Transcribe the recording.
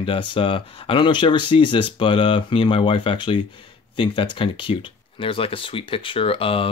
Us. I don't know if she ever sees this, but me and my wife actually think that's kind of cute. And there's like a sweet picture of